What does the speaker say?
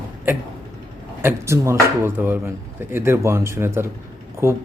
একজন মানুষকে বলতে পারবেন এদের বয়ান শুনে তার খুব।